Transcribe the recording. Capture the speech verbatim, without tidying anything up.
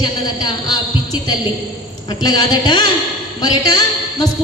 అన్నదట ఆ పిచ్చి తల్లి. అట్లా కాదట, మరట మా స్కూల్.